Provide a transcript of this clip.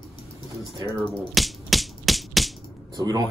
This is terrible. So we don't